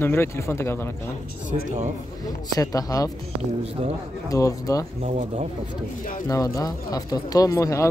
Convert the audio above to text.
Номерои телефонта гап зана. 3 7 3 7 12 12 97 70. 97 70. То моҳи.